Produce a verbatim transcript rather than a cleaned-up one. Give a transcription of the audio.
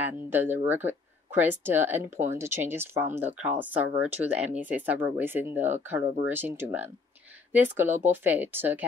And the request endpoint changes from the cloud server to the M E C server within the collaboration domain. This global fit can